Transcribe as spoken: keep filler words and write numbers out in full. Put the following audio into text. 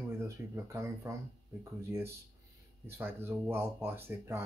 Where those people are coming from, because yes, these fighters are well past their prime.